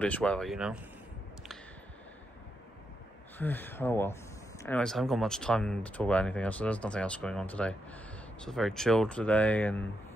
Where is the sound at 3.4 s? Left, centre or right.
Centre.